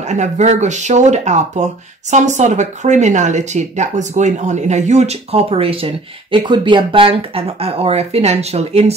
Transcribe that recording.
And a Virgo showed up some sort of a criminality that was going on in a huge corporation. It could be a bank or a financial